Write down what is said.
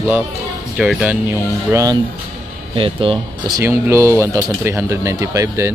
Black, Jordan yung brand. Ito. Tapos yung blue, 1,395 din.